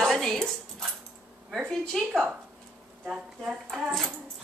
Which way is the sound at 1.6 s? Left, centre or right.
Centre.